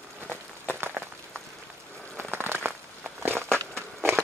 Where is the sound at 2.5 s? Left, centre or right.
Right.